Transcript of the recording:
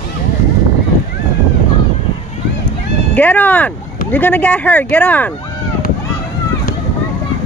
Get on. You're gonna get hurt. Get on.